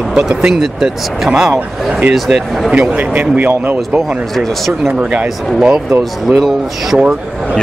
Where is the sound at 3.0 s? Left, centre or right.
Right.